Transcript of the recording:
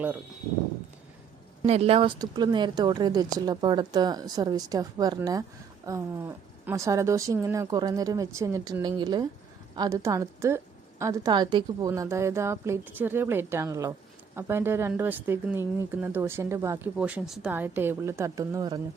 പിന്നെ എല്ലാ വസ്തുക്കളും നേരത്തെ ഓർഡർ ചെയ്ത് വെച്ചല്ലോ. അപ്പോൾ അവിടുത്തെ സർവീസ് സ്റ്റാഫ് പറഞ്ഞ മസാല ദോശ ഇങ്ങനെ കുറേ നേരം വെച്ച് കഴിഞ്ഞിട്ടുണ്ടെങ്കിൽ അത് തണുത്ത് അത് താഴത്തേക്ക് പോകുന്നു. അതായത് ആ പ്ലേറ്റ് ചെറിയ പ്ലേറ്റാണല്ലോ, അപ്പോൾ അതിന്റെ രണ്ട് വശത്തേക്ക് നീങ്ങി നിൽക്കുന്ന ദോശേന്റെ ബാക്കി പോർഷൻസ് താഴെ ടേബിളിൽ തട്ടുമെന്ന് പറഞ്ഞു.